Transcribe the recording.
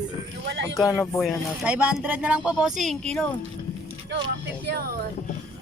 Magkano po yan ate? 500 na lang po, bossing, kilo. 150.